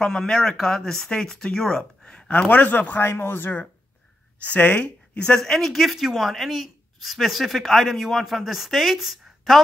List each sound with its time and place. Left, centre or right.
0.0 s speech: centre
2.2 s a man's voice: left
4.5 s speech: left
5.4 s speech: centre